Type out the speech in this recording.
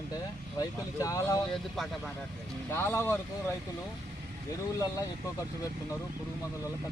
అంటే రైతులు చాలా చాలా వరకు రైతులు ఎరువులల్లో ఎక్కువ ఖర్చు పెడుతున్నారు, పురుగు మందులలో.